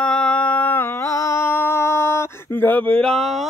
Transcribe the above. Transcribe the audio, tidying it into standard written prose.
घबरा।